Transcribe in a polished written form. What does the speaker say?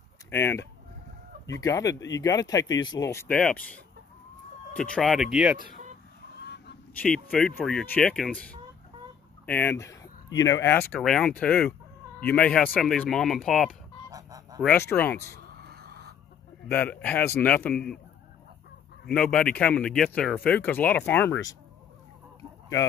And you gotta take these little steps to try to get cheap food for your chickens. And, you know, ask around too. You may have some of these mom and pop restaurants that has nothing, nobody coming to get their food, because a lot of farmers,